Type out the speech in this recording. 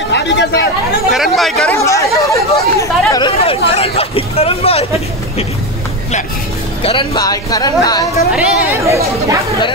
भाभी के साथ। करण भाई, करण भाई, करण भाई, करण भाई, करण भाई, करण भाई, करण भाई। अरे।